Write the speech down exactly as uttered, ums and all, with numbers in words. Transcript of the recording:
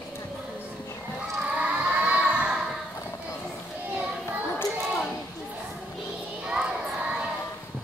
Look at.